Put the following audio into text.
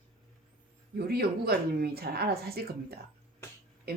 요리 연구가님이 잘 알아서 하실 겁니다.